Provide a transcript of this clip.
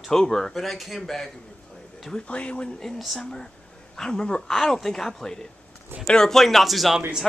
October. But I came back and we played it. Did we play it in December? I don't remember. I don't think I played it. Anyway, we're playing Nazi Zombies.